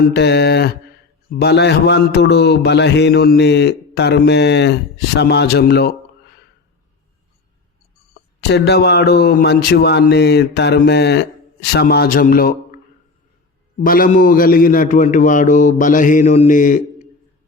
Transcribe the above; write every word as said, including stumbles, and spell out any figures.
అంటే బలవంతుడు బలహీనుణ్ణి తరిమే సమాజంలో, చెడ్డవాడు మంచివాణ్ణి తరిమే సమాజంలో, బలము కలిగినటువంటి వాడు బలహీనుణ్ణి.